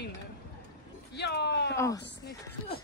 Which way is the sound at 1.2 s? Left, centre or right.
Left.